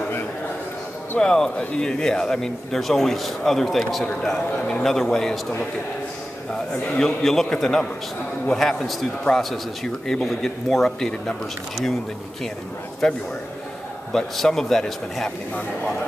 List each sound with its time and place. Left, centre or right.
1.2 s a man's voice: centre
4.0 s a man's voice: centre
6.5 s a man's voice: centre
13.0 s a man's voice: centre